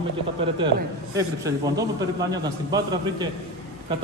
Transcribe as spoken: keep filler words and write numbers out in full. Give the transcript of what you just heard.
Και τα περαιτέρω. Έκρυψε λοιπόν τόπο, περιπλανιόταν στην Πάτρα, βρήκε.